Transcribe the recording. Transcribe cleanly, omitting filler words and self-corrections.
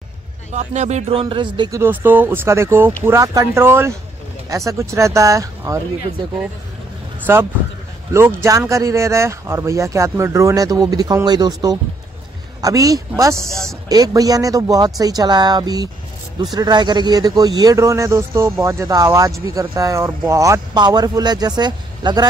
तो आपने अभी ड्रोन रेस देखी दोस्तों, उसका देखो पूरा कंट्रोल ऐसा कुछ रहता है। और ये कुछ देखो सब लोग जानकारी ले रहे हैं और भैया के हाथ में ड्रोन है तो वो भी दिखाऊंगा ही दोस्तों। अभी बस एक भैया ने तो बहुत सही चलाया, अभी दूसरे ट्राई करेंगे। ये देखो ये ड्रोन है दोस्तों, बहुत ज़्यादा आवाज़ भी करता है और बहुत पावरफुल है, जैसे लग रहा है।